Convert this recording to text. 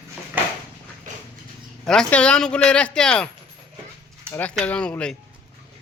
रस्त्यावर जाऊ नको लय, रस्त्यावर, रस्त्यावर जाऊ नको लय.